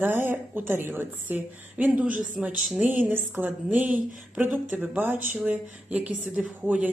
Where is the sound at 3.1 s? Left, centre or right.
Right.